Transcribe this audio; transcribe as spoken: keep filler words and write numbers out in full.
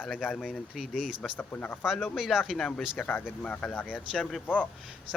Alagaan mo yun ng three days. Basta po naka-follow, may lucky numbers ka kaagad, mga kalaki. At syempre po, sa